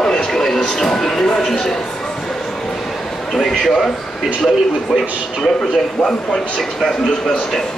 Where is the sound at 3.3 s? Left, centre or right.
Centre.